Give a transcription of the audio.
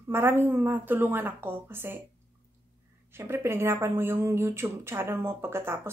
Maraming matulungan ako kasi syempre pinaghirapan mo yung YouTube channel mo pagkatapos.